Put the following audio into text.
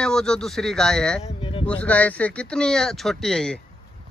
वो जो दूसरी गाय है उस गाय से कितनी छोटी है ये?